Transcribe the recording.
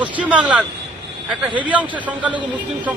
পশ্চিমবাংলার একটা হেভি অংশের সংখ্যালঘু মুসলিম।